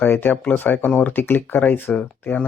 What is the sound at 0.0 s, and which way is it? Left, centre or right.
Speech, left.